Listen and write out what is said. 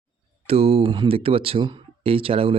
তো দেখতে পাচ্ছ এই চারাগুলো।